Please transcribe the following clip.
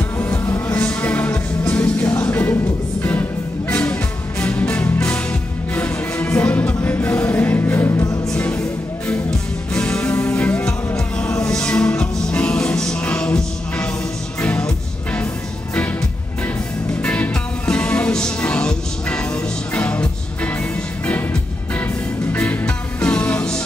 Am Arsch, da leckt mich Karo Muster von meiner Hängematte. Am Arsch, am Arsch, Arsch, Arsch, Arsch, Arsch. Am Arsch, Arsch, Arsch, Arsch, Arsch. Am Arsch.